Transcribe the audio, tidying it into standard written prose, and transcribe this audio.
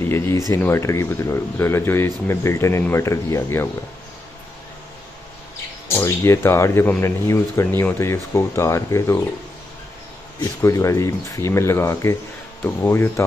है जी इस इन्वर्टर की बदौलत, जो इसमें built in inverter दिया गया हुआ है। और ये तार जब हमने नहीं यूज़ करनी हो तो ये इसको उतार के तो इसको जो है जी फीमेल लगा के तो वो जो तार।